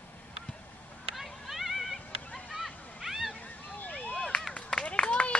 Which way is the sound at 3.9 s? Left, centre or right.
Left.